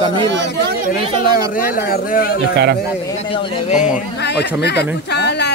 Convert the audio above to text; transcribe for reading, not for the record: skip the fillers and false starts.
Mil. Pero esa la agarré. Es cara. Como 8,000 también.